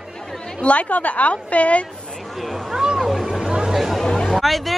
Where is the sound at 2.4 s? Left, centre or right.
Centre.